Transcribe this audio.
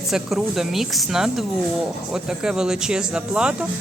Це crudo мікс на двох. Отаке величезне плато.